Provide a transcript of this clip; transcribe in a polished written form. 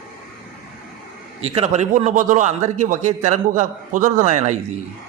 ఇక్కడ పరిపూర్ణ బోధలో అందరికీ ఒకే తెరంగుగా కుదరదు నాయన ఇది.